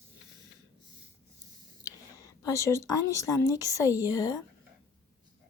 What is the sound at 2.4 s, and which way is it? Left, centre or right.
A woman's voice, centre.